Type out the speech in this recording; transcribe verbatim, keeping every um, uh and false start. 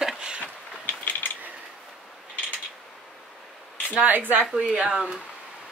It's not exactly um,